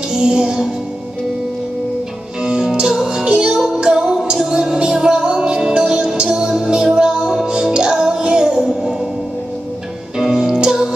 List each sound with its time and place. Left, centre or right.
0.1 s music: centre
2.4 s music: right
10.1 s music: centre